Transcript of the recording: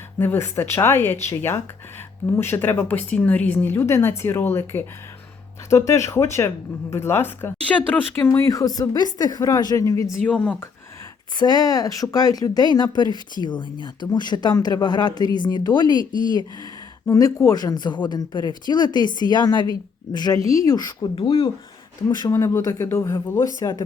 Не вистачає чи як. Тому що треба постійно різні люди на ці ролики. Хто теж хоче, будь ласка. Ще трошки моїх особистих вражень від зйомок. Це шукають людей на перевтілення, тому що там треба грати різні долі, і, ну, не кожен згоден перевтілитись. Я навіть жалію, шкодую, тому що в мене було таке довге волосся, а